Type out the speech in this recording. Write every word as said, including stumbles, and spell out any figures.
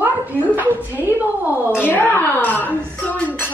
What a beautiful table. Yeah, I'm so impressed.